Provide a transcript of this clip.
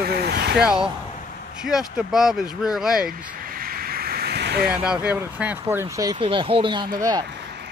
His shell just above his rear legs, and I was able to transport him safely by holding on to that.